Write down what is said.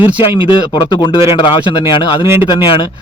തീർച്ചയായും ഇത് പുറത്ത് കൊണ്ടുവരേണ്ടത് ആവശ്യം തന്നെയാണ്. അതിനുവേണ്ടി തന്നെയാണ്.